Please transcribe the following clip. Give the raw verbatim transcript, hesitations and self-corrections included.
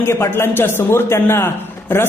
पाटलांच्या समोर त्यांना.